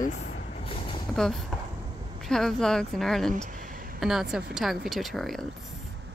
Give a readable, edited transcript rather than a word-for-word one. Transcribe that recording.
Above travel vlogs in Ireland and also photography tutorials.